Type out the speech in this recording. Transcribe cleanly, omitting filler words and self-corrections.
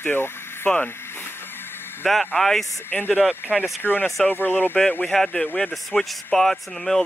Still fun. That ice ended up kind of screwing us over a little bit. We had to switch spots in the middle of